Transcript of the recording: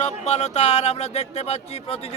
সব ভালো তার আমরা দেখতে পাচ্ছি।